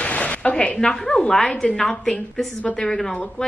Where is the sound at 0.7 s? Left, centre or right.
Centre.